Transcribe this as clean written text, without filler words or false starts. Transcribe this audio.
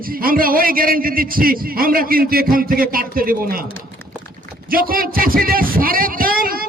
আমরা ওই গ্যারেন্টি দিচ্ছি, আমরা কিন্তু এখান থেকে কাটতে দেব না। যখন চাষিদের সারের দাম